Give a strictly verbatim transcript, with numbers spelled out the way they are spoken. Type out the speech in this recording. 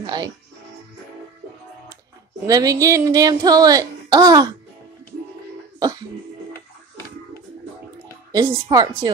Okay. Let me get in the damn toilet. Ugh. Ugh. This is part two.